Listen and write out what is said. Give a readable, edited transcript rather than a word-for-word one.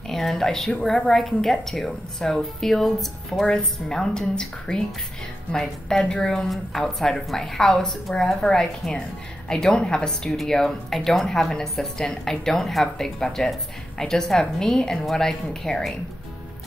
And I shoot wherever I can get to. So fields, forests, mountains, creeks, my bedroom, outside of my house, wherever I can. I don't have a studio, I don't have an assistant, I don't have big budgets. I just have me and what I can carry.